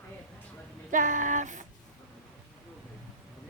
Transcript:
Love.